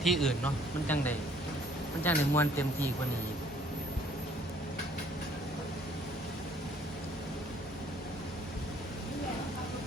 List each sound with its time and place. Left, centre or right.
0.0 s speech: centre